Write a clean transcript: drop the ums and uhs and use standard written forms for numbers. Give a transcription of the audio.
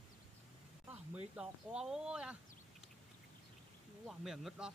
អោះមេឃដល់កអូយអាវ៉ាមេងឹតដល់។